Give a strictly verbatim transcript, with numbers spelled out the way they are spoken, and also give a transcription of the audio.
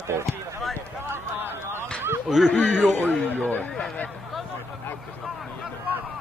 Pois. Oi, oi, oi.